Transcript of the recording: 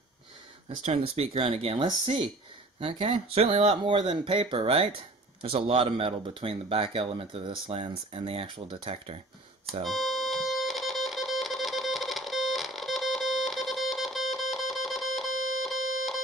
Let's turn the speaker on again. Let's see. Okay, certainly a lot more than paper, right? There's a lot of metal between the back element of this lens and the actual detector. So.